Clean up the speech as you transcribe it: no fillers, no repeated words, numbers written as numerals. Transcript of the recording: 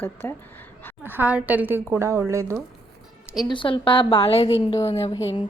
ಆಗುತ್ತೆ. ಹಾರ್ಟ್ ಹೆಲ್ತಿಗೆ ಕೂಡ ಒಳ್ಳೆಯದು. ಇದು ಸ್ವಲ್ಪ ಬಾಳೆದಿಂಡು ನಾವು ಏನು.